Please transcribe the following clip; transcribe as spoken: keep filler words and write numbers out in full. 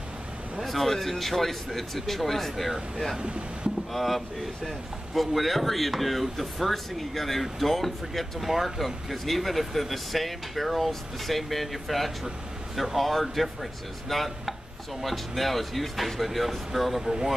That's So it's a choice. It's a choice good point. there. Yeah. Um, Serious hand. But whatever you do, the first thing you gotta do, don't forget to mark them, because even if they're the same barrels, the same manufacturer, there are differences. Not so much now as used to, but you know, this is barrel number one.